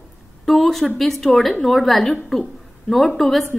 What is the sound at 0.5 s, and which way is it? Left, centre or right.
A woman's voice, centre.